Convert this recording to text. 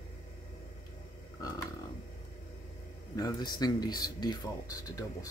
Now this thing defaults to double